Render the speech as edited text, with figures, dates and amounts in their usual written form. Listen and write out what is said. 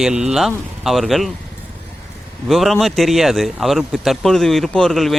எல்லாம் அவர்கள் விவரமே தெரியாது. அவர் தற்பொழுது இருப்பவர்கள்.